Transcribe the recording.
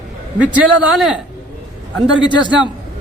మీకు చేయలేదా అని? అందరికీ చేసినాం.